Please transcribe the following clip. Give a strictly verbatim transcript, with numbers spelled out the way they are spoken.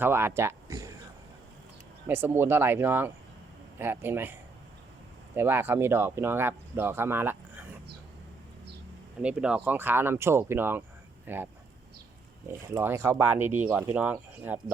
เขาอาจจะ ไม่สมบูรณ์เท่าไหร่พี่น้อง นะครับเห็นไหม แต่ว่าเขามีดอกพี่น้องครับ ดอกเขามาละ อันนี้เป็นดอกของขาวนำโชคพี่น้องนะครับ นี่รอให้เขาบานดีๆก่อนพี่น้องนะครับ